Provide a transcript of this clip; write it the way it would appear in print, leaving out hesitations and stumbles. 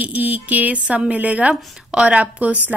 E, K सब मिलेगा और आपको।